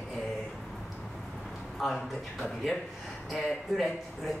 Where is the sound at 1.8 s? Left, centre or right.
Centre.